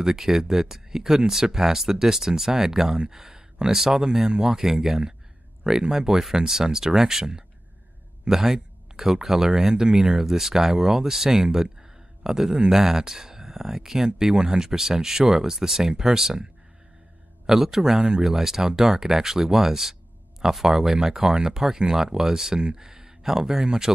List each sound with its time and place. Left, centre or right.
0.0 s speech: centre
17.5 s speech: centre